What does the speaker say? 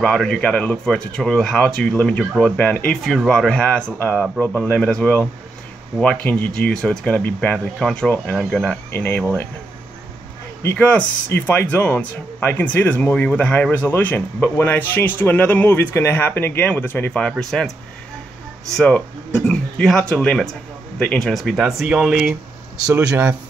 Router, you gotta look for a tutorial how to limit your broadband. If your router has a broadband limit as well, what can you do? So it's gonna be bandwidth control, and I'm gonna enable it. Because if I don't, I can see this movie with a high resolution. But when I change to another movie, it's gonna happen again with the 25%. So you have to limit the internet speed. That's the only solution I've